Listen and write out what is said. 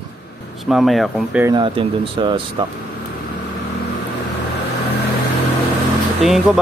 So mamaya compare natin dun sa stock. Tingin ko.